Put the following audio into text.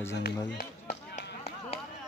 जंगल।